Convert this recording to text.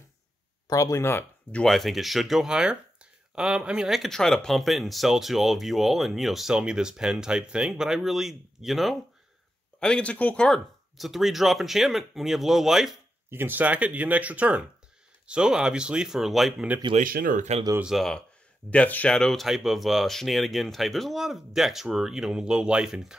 Probably not. Do I think it should go higher? I mean, I could try to pump it and sell to all of you all and, you know, sell me this pen type thing, but I really, you know, I think it's a cool card. It's a 3-drop enchantment. When you have low life, you can sack it, you get an extra turn. So, obviously, for light manipulation or kind of those Death Shadow type of shenanigan type, there's a lot of decks where, you know, low life and